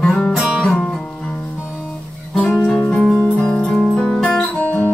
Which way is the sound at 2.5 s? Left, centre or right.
Centre.